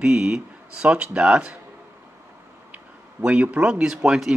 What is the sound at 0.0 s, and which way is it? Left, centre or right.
Speech, centre.